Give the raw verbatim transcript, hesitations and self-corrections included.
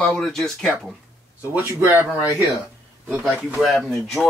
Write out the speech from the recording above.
I would have just kept them. So what you grabbing right here? Look like you grabbing the Jordan.